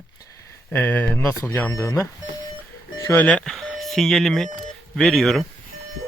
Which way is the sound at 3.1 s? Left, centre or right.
Left.